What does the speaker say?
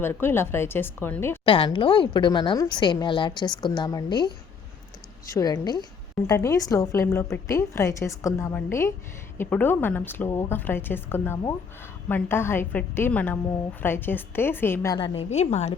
వరకు ఇలా ఫ్రై చేసుకోండి. ప్యాన్లో ఇప్పుడు మనం సేమియాలు యాడ్ చేసుకుందామండి. చూడండి, మంటని స్లో ఫ్లేమ్లో పెట్టి ఫ్రై చేసుకుందామండి. ఇప్పుడు మనం స్లోగా ఫ్రై చేసుకుందాము. మంట హై పెట్టి మనము ఫ్రై చేస్తే సేమియాలు అనేవి మాడి.